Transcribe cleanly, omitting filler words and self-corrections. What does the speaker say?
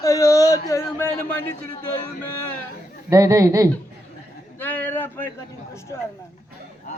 ஐயோ தெய்வமே, என்ன மன்னிச்சிரு தெய்வமே. டேய் டேய் டேய். டேய், போய் கட்டி குடிச்சிட்டு வரேன் நான்.